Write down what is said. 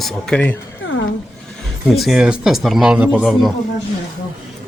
Jest ok. Nic nie jest, to jest normalne podobno. Poważnego.